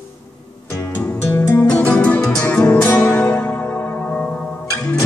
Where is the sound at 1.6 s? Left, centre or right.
Centre.